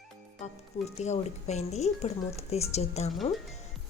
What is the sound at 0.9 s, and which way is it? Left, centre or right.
A woman's voice, left.